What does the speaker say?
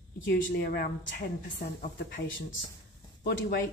Usually around 10% of the patient's body weight.